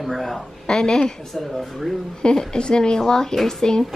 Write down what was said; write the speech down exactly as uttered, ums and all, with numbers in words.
Out. I know. Instead of a really. There's gonna be a wall here soon.